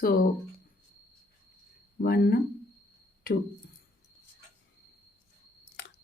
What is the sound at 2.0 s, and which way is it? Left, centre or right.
Speech, left.